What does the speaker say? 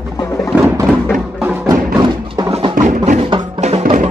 (no speech)